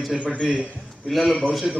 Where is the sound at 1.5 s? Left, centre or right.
Centre.